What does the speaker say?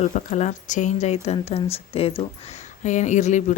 ಸ್ವಲ್ಪ colour change ಆಯ್ತು ಅಂತ ಅನಿಸುತ್ತೆ ಅದು. ಏನು ಇರಲಿ ಬಿಡು.